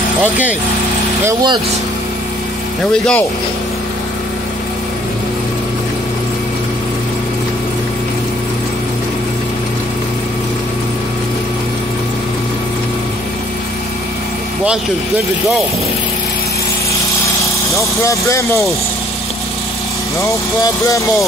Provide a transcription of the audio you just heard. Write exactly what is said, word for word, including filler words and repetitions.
Okay, it works. Here we go. Washer's good to go. No problemos. No problemo.